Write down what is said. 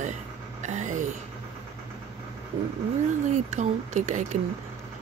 I really don't think I can.